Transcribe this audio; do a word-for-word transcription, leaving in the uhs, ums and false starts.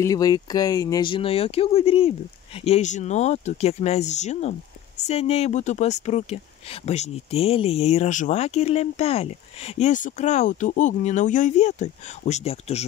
Vaikai nežino jokių gudrybių. Jei žinotų, kiek mes žinom, seniai būtų pasprukę. Bažnytėlėje yra žvakė ir lempelė. Jei sukrautų ugnį naujoj vietoj, uždegtų.